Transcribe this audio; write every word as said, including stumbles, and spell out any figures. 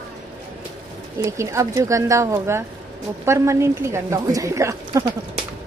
लेकिन अब जो गंदा होगा वो परमानेंटली गंदा हो जाएगा।